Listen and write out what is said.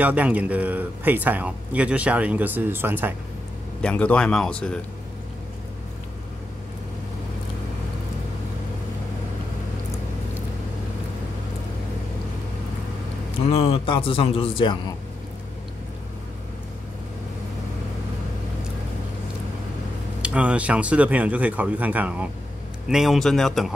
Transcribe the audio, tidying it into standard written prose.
较亮眼的配菜哦，一个就是虾仁，一个是酸菜，两个都还蛮好吃的。那大致上就是这样哦。想吃的朋友就可以考虑看看哦。内用真的要等好。